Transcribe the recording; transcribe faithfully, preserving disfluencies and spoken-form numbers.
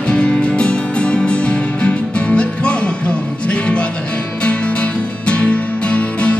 Let karma come and take you by the hand.